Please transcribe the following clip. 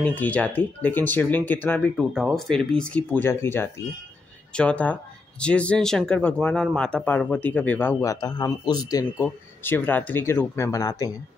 नहीं की जाती, लेकिन शिवलिंग कितना भी टूटा हो फिर भी इसकी पूजा की जाती है। चौथा, जिस दिन शंकर भगवान और माता पार्वती का विवाह हुआ था, हम उस दिन को शिवरात्रि के रूप में मनाते हैं।